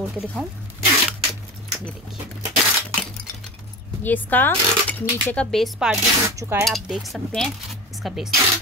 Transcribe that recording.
तोड़ के दिखाऊं, ये देखिए, ये इसका नीचे का बेस पार्ट भी टूट चुका है, आप देख सकते हैं इसका बेस।